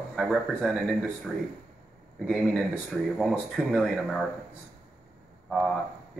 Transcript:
I represent an industry, the gaming industry, of almost 2 million Americans.